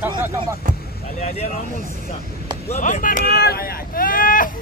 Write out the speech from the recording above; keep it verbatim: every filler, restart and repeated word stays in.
Come, come, come back.